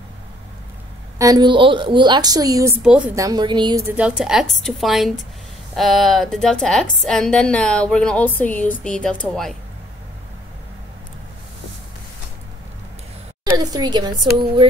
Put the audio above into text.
And we'll actually use both of them. We're going to use the delta x to find the delta x, and then we're going to also use the delta y. These are the three given. So we're